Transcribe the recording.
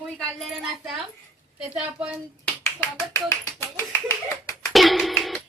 काढलेला नसा, त्याचं आपण स्वागत करू.